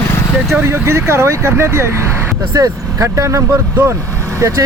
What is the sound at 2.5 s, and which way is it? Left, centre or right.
Speech, right.